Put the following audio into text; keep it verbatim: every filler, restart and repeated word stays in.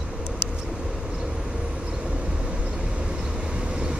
(no speech)